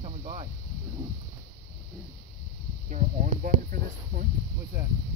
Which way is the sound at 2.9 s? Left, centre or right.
Right.